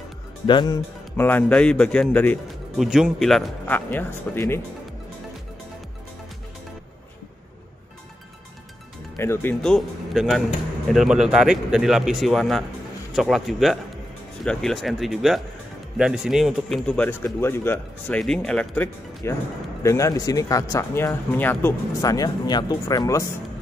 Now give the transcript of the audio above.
Dan melandai bagian dari ujung pilar A-nya seperti ini. Handle pintu dengan handle model tarik dan dilapisi warna coklat juga, sudah keyless entry juga. Dan di sini untuk pintu baris kedua juga sliding elektrik ya, dengan di sini kacanya menyatu, kesannya menyatu frameless.